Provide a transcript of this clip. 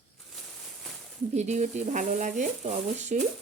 ভিডিওটি ভালো লাগে তো অবশ্যই।